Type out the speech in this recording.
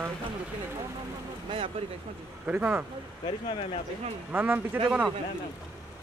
मैं यहाँ पर ही करिश्मा जी। करिश्मा मैम, करिश्मा मैम यहाँ पे। मैम मैम पीछे देखो ना।